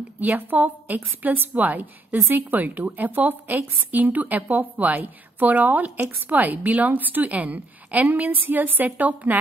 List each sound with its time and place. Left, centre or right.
0.2 s a woman's voice: right